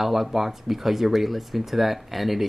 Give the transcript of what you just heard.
Dialog box because you're already listening to that and it is.